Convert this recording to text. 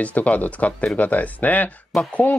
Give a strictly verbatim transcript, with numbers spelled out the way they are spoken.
ジットカードを使っている方ですね。まあ、今